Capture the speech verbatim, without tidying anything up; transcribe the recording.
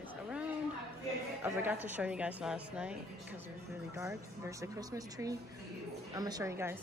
Around. I forgot to show you guys last night because it was really dark. There's the Christmas tree. I'm gonna show you guys.